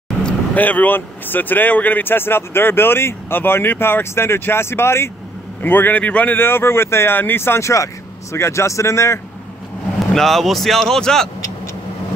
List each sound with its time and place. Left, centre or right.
0.2 s vehicle: centre
0.7 s speech: left
10.1 s speech: centre